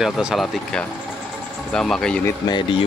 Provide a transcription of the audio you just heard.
Delta Salatiga. Kita memakai unit medium.